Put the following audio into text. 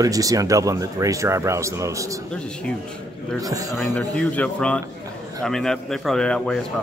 What did you see on Dublin that raised your eyebrows the most? They're just huge. They're huge up front. I mean, they probably outweigh us by